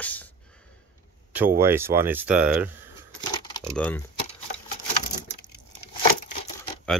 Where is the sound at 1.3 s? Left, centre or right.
Centre.